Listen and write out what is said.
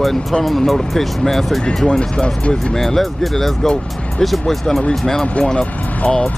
Button, turn on the notifications, man, so you can join the Stunt Squizzy, man. Let's get it, let's go. It's your boy Stunna Reese, man. I'm going up all